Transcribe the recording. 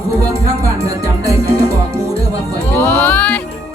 ผู้เบิ่งข้างบ้านถ้าจำได้ก็จะบอกกูเด้อว่าข่อย โอ้ย